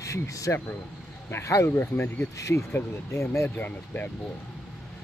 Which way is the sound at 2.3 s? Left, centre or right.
Left.